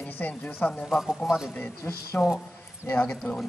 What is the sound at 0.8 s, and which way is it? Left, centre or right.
Speech, centre.